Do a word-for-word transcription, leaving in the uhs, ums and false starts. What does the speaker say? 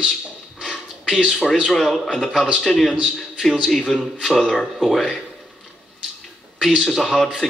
Peace for Israel and the Palestinians feels even further away. Peace is a hard thing.